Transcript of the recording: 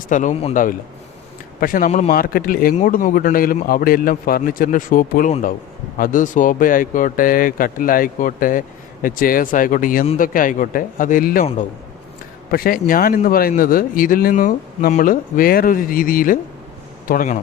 സ്ഥലവും ഉണ്ടാവില്ല. പക്ഷേ നമ്മൾ മാർക്കറ്റിൽ എങ്ങോട്ട് നോക്കിയിട്ടുണ്ടെങ്കിലും അവിടെയെല്ലാം ഫർണിച്ചറിന്റെ ഷോപ്പുകളും ഉണ്ടാവും. അത് സോഫ ആയിക്കോട്ടെ, കട്ടിലായിക്കോട്ടെ, ചെയേഴ്സ് ആയിക്കോട്ടെ, എന്തൊക്കെ ആയിക്കോട്ടെ, അതെല്ലാം ഉണ്ടാവും. പക്ഷേ ഞാനിന്ന് പറയുന്നത് ഇതിൽ നിന്ന് നമ്മൾ വേറൊരു രീതിയിൽ തുടങ്ങണം.